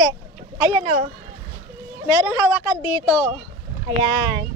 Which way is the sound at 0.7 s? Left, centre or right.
Right.